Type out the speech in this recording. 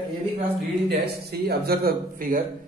AB cross DD dash. See, observe the figure.